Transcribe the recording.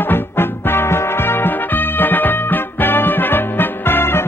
(no speech)